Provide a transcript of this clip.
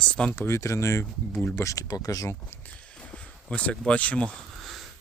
Стан повітряної бульбашки покажу. Ось як бачимо.